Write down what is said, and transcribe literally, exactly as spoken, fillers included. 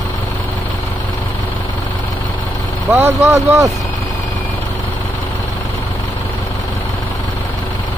बस बस बस।